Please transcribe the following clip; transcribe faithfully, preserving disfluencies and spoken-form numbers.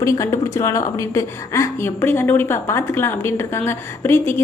எப்படி கண்டுபிடிச்சிருவாளோ அப்படின்ட்டு. ஆ எப்படி கண்டுபிடிப்பா, பார்த்துக்கலாம் அப்படின்னு இருக்காங்க. பிரீத்திக்கு.